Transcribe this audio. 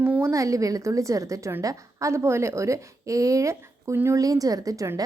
3 അല്ലി വെളുത്തുള്ളി ചേർത്തിട്ടുണ്ട്. അതുപോലെ ഒരു 7 കുഞ്ഞുള്ളിയും ചേർത്തിട്ടുണ്ട്.